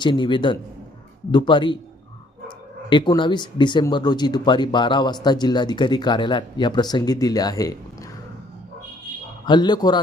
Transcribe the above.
निवेदन दुपारी 19 डिसेंबर रोजी दुपारी 12 वाजता जिल्हाधिकारी कार्यालयात या प्रसंगी दिले आहे. हल्लेखोरांना.